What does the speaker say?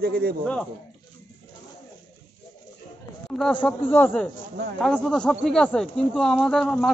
আমরা সব কিছু আছে, কাগজপত্র সব ঠিক আছে, কিন্তু আমাদের।